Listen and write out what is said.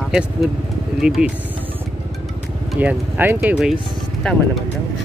Eastwood Libis. Yan. Ayon kay Waze, tama naman daw.